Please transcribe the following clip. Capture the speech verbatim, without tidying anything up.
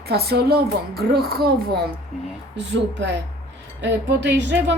Fasolową, grochową Mhm. zupę. E, Podejrzewam,